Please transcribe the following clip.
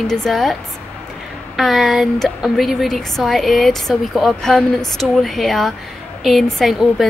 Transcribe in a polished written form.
Desserts, and I'm really, really excited. So we got a permanent stall here in St. Albans.